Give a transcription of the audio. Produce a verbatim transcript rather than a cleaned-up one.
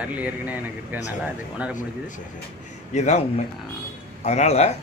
அருள் ஏற்கனவே எனக்கு இருக்கிறதுனால அது உணர முடிஞ்சுது. சரி, இதுதான் உண்மை. அதனால்.